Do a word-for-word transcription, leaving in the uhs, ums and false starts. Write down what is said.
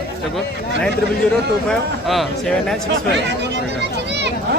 చెప్పు. Nine triple zero two five ఆ. Seven nine six five.